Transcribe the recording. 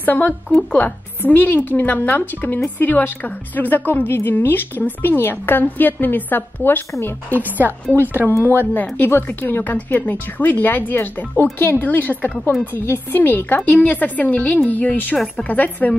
Сама кукла с миленькими нам-намчиками на сережках, с рюкзаком в виде мишки на спине, конфетными сапожками и вся ультра модная. И вот какие у нее конфетные чехлы для одежды. У Candylicious, как вы помните, есть семейка, и мне совсем не лень ее еще раз показать своим